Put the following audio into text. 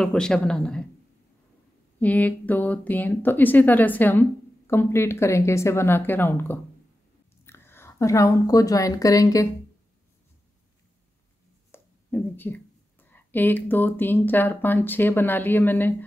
Crochet बनाना है। 1 2 3, तो इसी तरह से हम कंप्लीट करेंगे इसे बना के राउंड को। राउंड को ज्वाइन करेंगे। देखिए 1 2 3 4 5 6 बना लिए मैंने।